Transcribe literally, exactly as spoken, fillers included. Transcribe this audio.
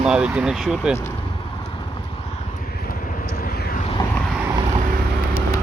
Навіть і не чути.